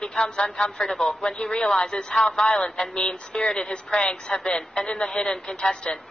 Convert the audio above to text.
Becomes uncomfortable when he realizes how violent and mean-spirited his pranks have been, and in The Hidden Contestant,